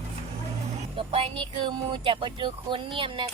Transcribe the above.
ต่อไปนี่คือมือจับประตูโครเนียมนะ